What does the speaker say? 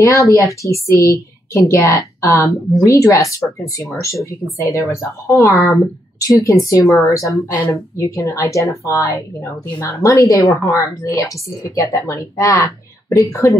Now the FTC can get redress for consumers. So if you can say there was a harm to consumers and you can identify, the amount of money they were harmed, the FTC could get that money back, but it couldn't.